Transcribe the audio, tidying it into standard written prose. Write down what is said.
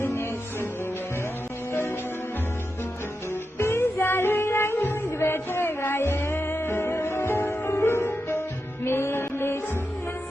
နဲ့ချစ်နေတယ်။ ပေးစာတွေတိုင်း လွင့်တပဲထဲကရဲ့ မေလေးချစ်။